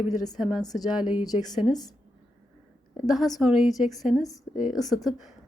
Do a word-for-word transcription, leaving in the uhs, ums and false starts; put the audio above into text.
Hemen sıcağıyla yiyecekseniz. Daha sonra yiyecekseniz ısıtıp.